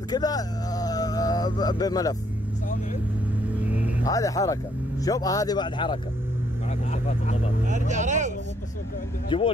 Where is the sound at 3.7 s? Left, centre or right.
Centre.